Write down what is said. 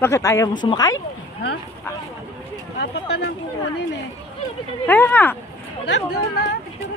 Bakit ayaw mo sumakay? Ha? Apat na lang kukunin eh. Kaya nga. Doon na.